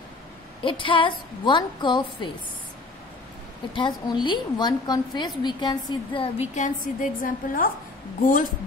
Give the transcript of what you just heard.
It has one curved face. It has only one curved face. We can see the example of golf.